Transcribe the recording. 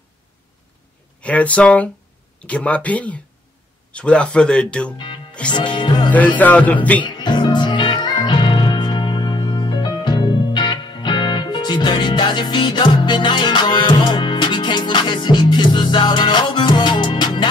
Hear the song, give my opinion. So without further ado, let's get it. 30,000 feet. See 30,000 feet up and I ain't going home. We came from testing these pistols out on the open road.